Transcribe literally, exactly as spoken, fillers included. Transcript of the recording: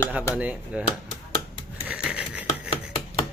แล้วครับตอนนี้เดี๋ยวฮะ